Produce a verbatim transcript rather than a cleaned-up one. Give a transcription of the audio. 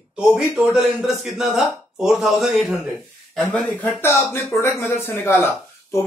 तो भी total interest कितना था? Four thousand eight hundred. And when इकट्ठा आपने प्रोडक्ट मेथड से निकाला तो।